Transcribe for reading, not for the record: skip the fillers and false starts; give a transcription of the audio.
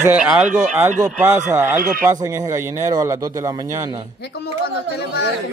Algo pasa en ese gallinero a las 2 de la mañana. Es como cuando usted le va a dar.